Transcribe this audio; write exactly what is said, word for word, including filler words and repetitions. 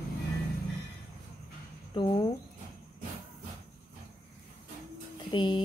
two, three.